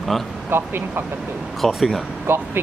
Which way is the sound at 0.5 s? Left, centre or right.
Right.